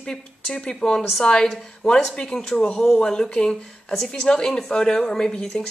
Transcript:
Two people on the side. One is peeking through a hole and looking as if he's not in the photo, or maybe he thinks